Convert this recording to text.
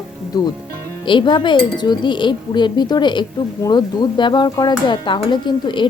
দুধ। এইভাবে যদি এই পুরের ভিতরে একটু গুঁড়ো দুধ ব্যবহার করা যায় তাহলে কিন্তু এর